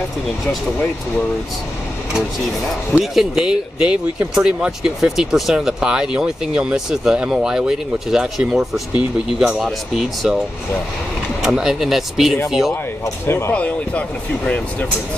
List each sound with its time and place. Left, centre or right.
2.9 s speech: centre
11.4 s speech: centre
13.0 s speech: left
13.5 s speech: left